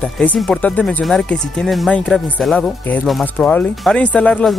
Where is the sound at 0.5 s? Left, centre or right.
Left.